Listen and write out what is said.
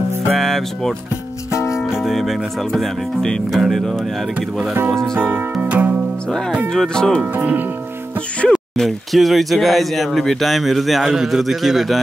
फ्याब spot. यो चाहिँ बेङ्ना सालको चाहिँ हामीले टेन्ट गाडेर अनि आएर गीत बजाएर बस्ने। So enjoy the show. के रहेछ गाइज, यहाँ हामीले भेटायौँ। हेर, त्यहाँ आगोभित्र त के भेटायौँ।